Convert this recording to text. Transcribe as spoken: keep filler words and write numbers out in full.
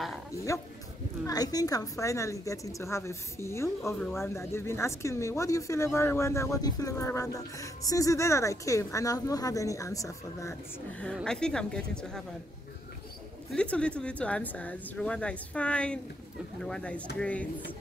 Yep. I think I'm finally getting to have a feel of Rwanda. They've been asking me, what do you feel about Rwanda? What do you feel about Rwanda? Since the day that I came, and I've not had any answer for that. Mm-hmm. I think I'm getting to have a little, little, little answers. Rwanda is fine. Rwanda is great.